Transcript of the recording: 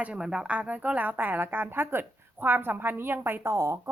จะเหมือนแบบอ่ะก็แล้วแต่ละกันถ้าเกิดความสัมพันธ์นี้ยังไปต่อ